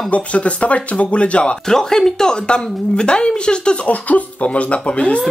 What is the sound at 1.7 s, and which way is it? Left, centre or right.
A woman's voice, centre.